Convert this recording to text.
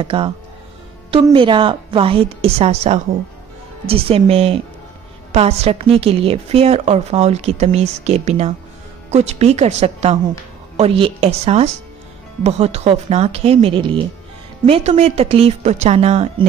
लगा, तुम मेरा वाहिद असासा हो जिसे मैं पास रखने के लिए फेयर और फाउल की तमीज़ के बिना कुछ भी कर सकता हूँ, और ये एहसास बहुत खौफनाक है मेरे लिए। मैं तुम्हें तकलीफ़ पहुँचाना।